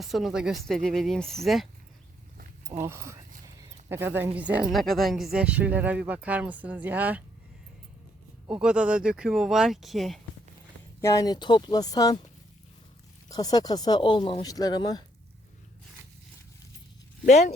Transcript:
Sonu da gösterivereyim size. Oh, ne kadar güzel, ne kadar güzel. Şuralara bir bakar mısınız ya? O kadar da dökümü var ki. Yani toplasan kasa kasa olmamışlar ama. Ben